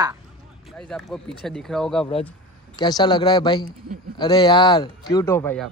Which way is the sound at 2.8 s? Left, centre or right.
Centre.